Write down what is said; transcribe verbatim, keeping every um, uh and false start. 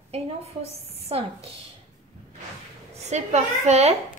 Et il en faut cinq. C'est parfait.